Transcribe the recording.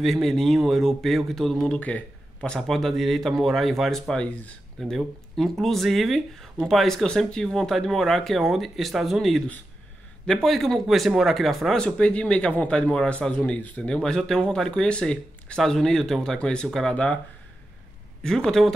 Vermelhinho europeu que todo mundo quer. Passaporte dá direito a morar em vários países, entendeu? Inclusive, um país que eu sempre tive vontade de morar, que é onde? Estados Unidos. Depois que eu comecei a morar aqui na França, eu perdi meio que a vontade de morar nos Estados Unidos, entendeu? Mas eu tenho vontade de conhecer Estados Unidos, eu tenho vontade de conhecer o Canadá. Juro que eu tenho vontade.